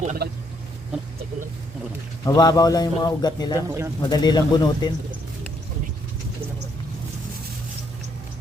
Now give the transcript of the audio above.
Mababaw lang yung mga ugat nila. Madali lang bunutin.